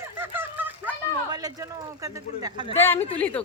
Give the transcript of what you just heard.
মোবাইলের জন্য ওকে দেখা দে, আমি তুলি তো।